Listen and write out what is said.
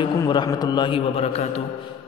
Warahmatullahi wabarakatuh.